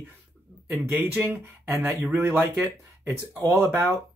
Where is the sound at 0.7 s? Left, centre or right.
Right.